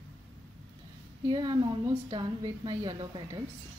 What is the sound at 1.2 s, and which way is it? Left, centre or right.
A woman's voice, centre.